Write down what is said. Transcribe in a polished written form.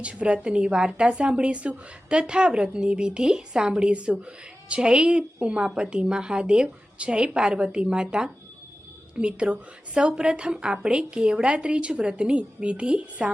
વ્રતની વાર્તા સાંભળીશું તથા વ્રતની વિધિ સાંભળીશું. જય ઉમાપતિ મહાદેવ, જય પાર્વતી માતા. મિત્રો, સૌપ્રથમ આપણે કેવડા ત્રીજ વ્રતની વિધિ.